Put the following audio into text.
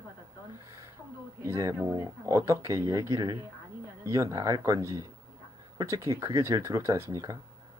이제 뭐 어떻게 얘기를 이어나갈 건지, 솔직히 그게 제일 두렵지 않습니까?